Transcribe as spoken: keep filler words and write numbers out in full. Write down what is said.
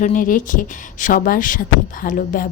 রেখে সবার সাথে ভালো ব্যবহার।